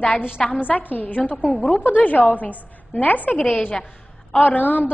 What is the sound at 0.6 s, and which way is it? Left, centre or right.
Speech, left.